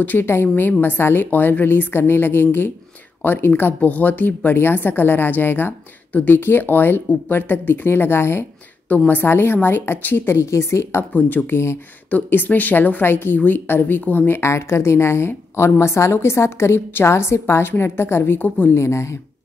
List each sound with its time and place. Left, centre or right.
0.0 s speech: left
8.8 s speech: left
11.1 s speech: left
11.5 s a woman's voice: left
12.1 s speech: left
14.4 s a woman's voice: left
18.8 s a woman's voice: left